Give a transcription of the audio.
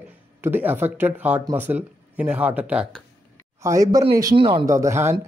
to the affected heart muscle in a heart attack. Hibernation, on the other hand,